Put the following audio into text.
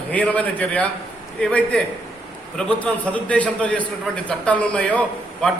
హీనమైన చర్య. ఏవైతే ప్రభుత్వం సదుద్దేశంతో చేసినటువంటి చట్టాలు ఉన్నాయో వాటి